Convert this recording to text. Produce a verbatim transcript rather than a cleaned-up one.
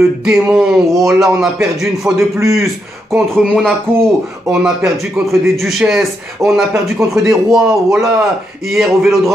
Démon, oh là, on a perdu une fois de plus contre Monaco, on a perdu contre des duchesses, on a perdu contre des rois, voilà. Hier au Vélodrome.